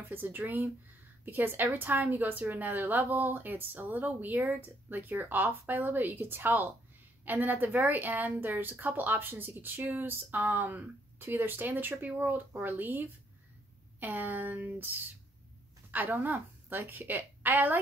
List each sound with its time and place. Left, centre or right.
0.1 s a woman's voice: right
15.9 s a woman's voice: right